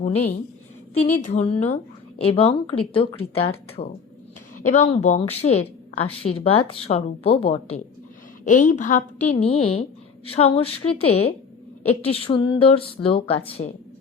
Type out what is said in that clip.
গুণেই তিনি ধন্য এবং কৃতকৃতার্থ এবং বংশের আশীর্বাদ স্বরূপও বটে। এই ভাবটি নিয়ে সংস্কৃতে একটি সুন্দর শ্লোক আছে।